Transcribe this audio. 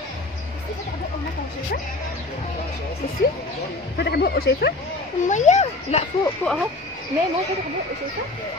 بصي فاتح بقه هناك اهو، شايفه؟ بصي فاتح بقه، شايفه؟ المية؟ لا فوق فوق اهو، نايم اهو فاتح بقه، شايفه؟